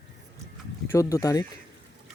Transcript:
14 তারিখ।